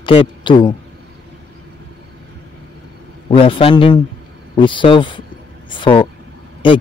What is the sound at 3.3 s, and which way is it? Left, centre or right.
A man's voice, left.